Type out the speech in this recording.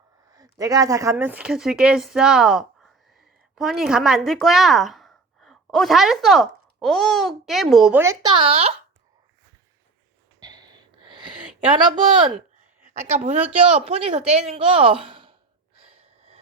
내가 다 감염시켜 주겠어. 포니 가면 안 될 거야. 오, 잘했어. 오, 게임 오버했다. 여러분, 아까 보셨죠? 포니에서 떼는 거.